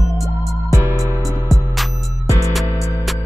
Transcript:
(no speech)